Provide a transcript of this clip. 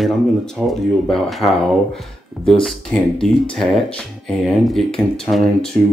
And I'm going to talk to you about how this can detach and it can turn to